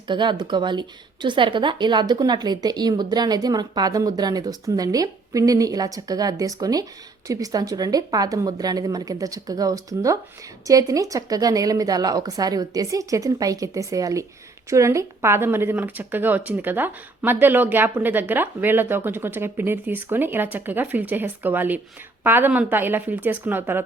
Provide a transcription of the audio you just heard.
చక్కగా అద్దుకోవాలి. చూసారు కదా, ఇలా అద్దుకున్నట్లయితే ఈ ముద్ర అనేది మనకు పాదముద్ర అనేది వస్తుందండి. పిండిని ఇలా చక్కగా అద్దేసుకొని చూపిస్తాను చూడండి, పాదముద్ర అనేది మనకి ఎంత చక్కగా వస్తుందో. చేతిని చక్కగా నేల మీద అలా ఒకసారి ఒత్తేసి చేతిని పైకి ఎత్తేసేయాలి. చూడండి, పాదం అనేది మనకు చక్కగా వచ్చింది కదా. మధ్యలో గ్యాప్ ఉండే దగ్గర వేళ్లతో కొంచెం కొంచెంగా పిండిని తీసుకొని ఇలా చక్కగా ఫిల్ చేసేసుకోవాలి. పాదం అంతా ఇలా ఫిల్ చేసుకున్న తర్వాత.